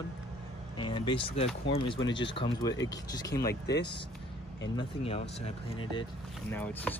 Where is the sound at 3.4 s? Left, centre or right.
Left.